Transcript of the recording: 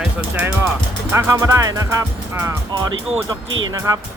ใครสนใจก็ทักเข้ามาได้นะครับAudio Jockey นะครับ